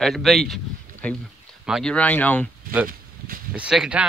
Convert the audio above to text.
At the beach. He might get rained on, but the second time.